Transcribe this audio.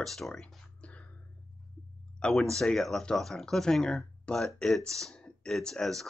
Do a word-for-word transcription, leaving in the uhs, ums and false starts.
Story. I wouldn't say it got left off on a cliffhanger, but it's it's as